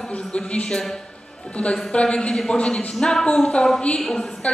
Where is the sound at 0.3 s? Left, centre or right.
Left.